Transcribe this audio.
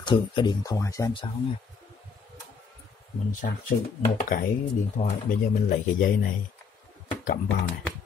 Thử cái điện thoại xem sao nha. Mình sạc thử một cái điện thoại. Bây giờ mình lấy cái dây này cắm vào này.